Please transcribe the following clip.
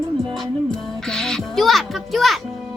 จวดครับจวด